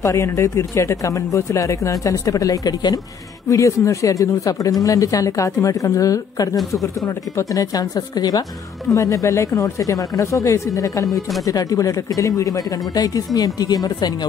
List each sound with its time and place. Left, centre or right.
0.0 s speech: left
3.4 s speech: left
8.9 s speech: left